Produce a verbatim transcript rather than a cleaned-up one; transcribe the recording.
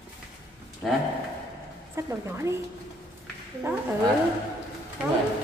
Nè. Xách đồ nhỏ đi. Đó, ừ. À, đúng rồi.